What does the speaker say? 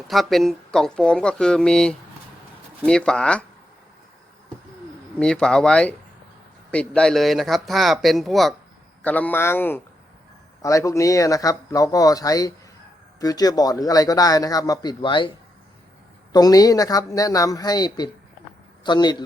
ถ้าเป็นกล่องโฟมก็คือมีฝาไว้ ปิดได้เลยนะครับ ถ้าเป็นพวกกระมัง อะไรพวกนี้นะครับ เราก็ใช้ ฟิวเจอร์บอร์ดหรืออะไรก็ได้นะครับ มาปิดไว้ ตรงนี้นะครับแนะนำให้ปิด สนิท